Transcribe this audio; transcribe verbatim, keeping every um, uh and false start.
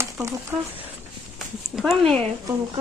Павука. В формі павука.